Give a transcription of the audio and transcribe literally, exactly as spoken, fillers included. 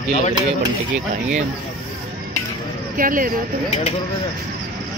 लग रही है, बन टिक्की खाएंगे हम। क्या ले रहे हो तुम?